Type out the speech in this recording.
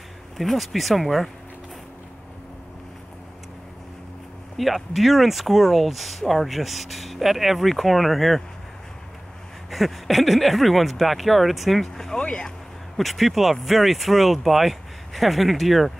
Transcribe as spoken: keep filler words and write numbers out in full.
They must be somewhere. Yeah, deer and squirrels are just at every corner here. And in everyone's backyard, it seems. Oh, yeah. Which people are very thrilled by, having deer.